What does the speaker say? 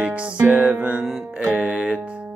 6 7 8.